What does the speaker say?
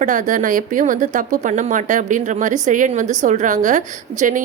நான் எப்பயும் வந்து தப்பு பண்ண மாட்டேன் அப்படின்ற மாதிரி செழியன் வந்து சொல்கிறாங்க. ஜெனி.